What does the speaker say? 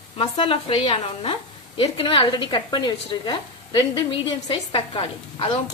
Masala fry ஆனோடனே ஏற்கனவே already cut பண்ணி வச்சிருக்க 2 மீடியம் சைஸ் தக்காளி அதுவும்.